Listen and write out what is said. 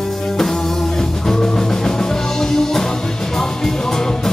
Girls get around when you want, I'll be home.